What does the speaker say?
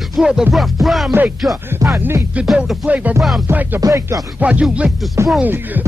For the rough rhyme maker, I need the dough to flavor rhymes like a baker while you lick the spoon.